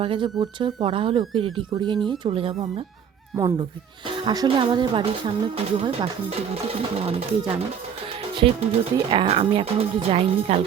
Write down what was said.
কাছে পড়ছে, পড়া হলে ওকে রেডি করিয়ে নিয়ে চলে যাব আমরা মণ্ডপে। আসলে আমাদের বাড়ির সামনে পুজো হয়, বাসন্তী পুজো, তোমরা অনেকেই জানো। সেই পুজোতেই আমি এখন অবধি যাইনি। কালকে।